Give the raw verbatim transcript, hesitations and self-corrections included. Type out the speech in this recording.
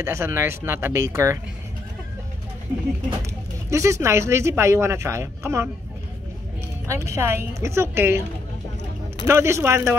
As a nurse, not a baker. This is nice. Lazy Pie, you wanna try? Come on. I'm shy. It's okay. No, this one, the